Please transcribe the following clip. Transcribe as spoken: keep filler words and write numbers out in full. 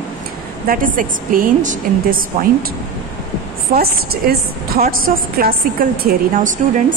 That is explained in this point. First is thoughts of classical theory. Now students,